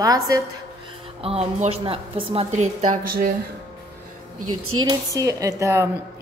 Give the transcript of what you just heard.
Closet. Можно посмотреть также utility. Это